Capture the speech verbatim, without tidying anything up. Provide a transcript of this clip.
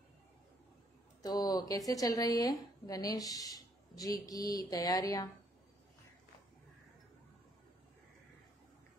तो कैसे चल रही है गणेश जी की तैयारियां?